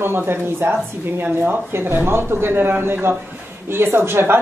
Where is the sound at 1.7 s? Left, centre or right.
Right.